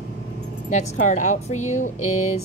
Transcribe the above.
Next card out for you is